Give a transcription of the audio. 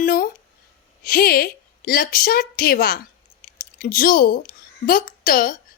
हे लक्षात ठेवा, जो भक्त.